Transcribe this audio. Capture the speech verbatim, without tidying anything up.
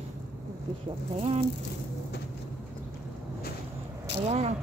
Coffee shop na yan. Ayan ang